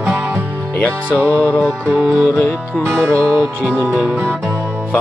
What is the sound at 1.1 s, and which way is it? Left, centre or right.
Music, left.